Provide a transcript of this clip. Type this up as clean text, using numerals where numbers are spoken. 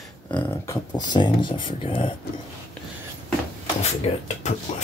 A couple things I forgot. I forgot to put my